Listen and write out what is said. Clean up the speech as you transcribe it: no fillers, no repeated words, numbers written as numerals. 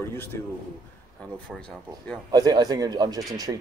You still handle, for example. Yeah. I think I'm just intrigued.